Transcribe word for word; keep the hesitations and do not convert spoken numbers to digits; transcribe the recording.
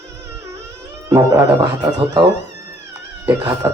मोकळा डबा हातात होता हो, एक हातात.